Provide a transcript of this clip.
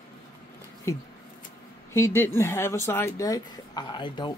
He didn't have a side deck. I don't